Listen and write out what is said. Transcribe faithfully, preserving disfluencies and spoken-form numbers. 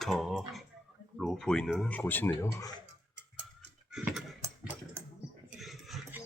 보이는 곳이네요.